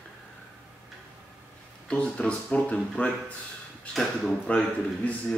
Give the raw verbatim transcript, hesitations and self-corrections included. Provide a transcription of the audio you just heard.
Този транспортен проект щяхте да му правите ревизия.